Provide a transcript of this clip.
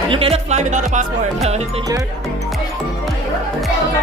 You cannot fly without a passport. Here.